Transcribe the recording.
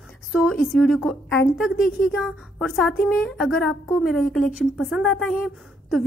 सो इस वीडियो को एंड तक देखिएगा और साथ ही में अगर आपको मेरा ये कलेक्शन पसंद आता है तो।